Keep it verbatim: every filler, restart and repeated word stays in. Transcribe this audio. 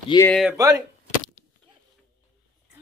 Yeah, buddy.